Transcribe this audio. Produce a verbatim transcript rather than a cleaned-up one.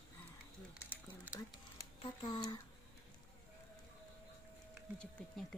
Nah, ini empat. Tata. Jepitnya.